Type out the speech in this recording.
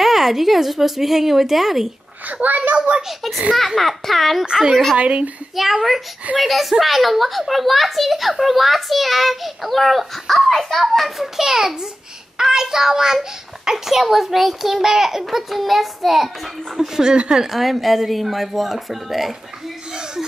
Dad, you guys are supposed to be hanging with Daddy. Well, no, it's not that time. So you're hiding? Yeah, we're just trying to, we're watching, oh, I saw one for kids. I saw one a kid was making, but you missed it. And I'm editing my vlog for today.